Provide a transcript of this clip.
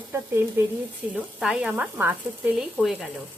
একটা তেল বেরিয়েছিল, তাই আমার মাছের তেলেই হয়ে গেল।